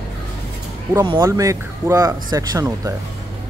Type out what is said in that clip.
पूरा मॉल में एक पूरा सेक्शन होता है।